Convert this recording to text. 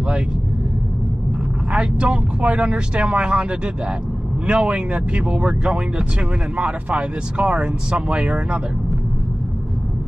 Like, I don't quite understand why Honda did that, knowing that people were going to tune and modify this car in some way or another.